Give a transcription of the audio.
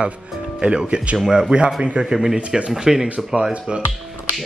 Have a little kitchen where we have been cooking. We need to get some cleaning supplies, but yeah.